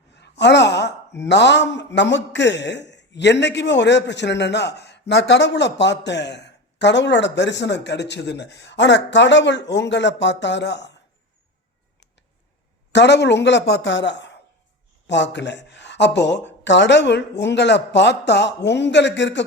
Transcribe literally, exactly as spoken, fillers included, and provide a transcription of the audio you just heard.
ஆனால் நாம் நமக்கு என்றைக்குமே ஒரே பிரச்சனை என்னன்னா, நான் கடவுளை பார்த்தேன், கடவுளோட தரிசனம் கிடைச்சதுன்னு. ஆனால் கடவுள் உங்களை பார்த்தாரா? கடவுள் உங்களை பார்த்தாரா? பார்க்கல. அப்போ கடவுள் உங்களை பார்த்தா உங்களுக்கு இருக்க.